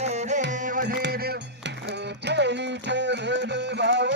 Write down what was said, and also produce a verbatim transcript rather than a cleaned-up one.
देव जय देव, ऊंचे नीचे भेद भाव.